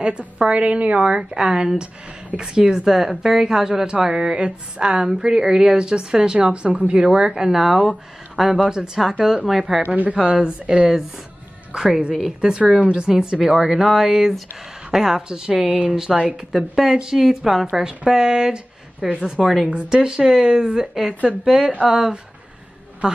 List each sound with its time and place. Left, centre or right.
0.0 s a woman's voice: right; by 8.6 s centre
8.6 s a woman's voice: centre
9.2 s speech: centre
10.2 s a woman's voice: right
11.7 s a woman's voice: centre
12.4 s a woman's voice: right
13.1 s speech: centre
21.1 s speech: right
21.5 s speech: centre